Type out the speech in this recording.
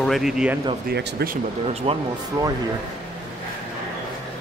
Already the end of the exhibition, but there is one more floor here.